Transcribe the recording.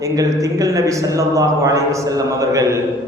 எங்கள் திங்கள் நபி ஸல்லல்லாஹு அலைஹி வஸல்லம் அவர்கள்.